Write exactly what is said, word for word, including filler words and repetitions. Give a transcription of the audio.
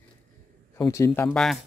không chín tám ba.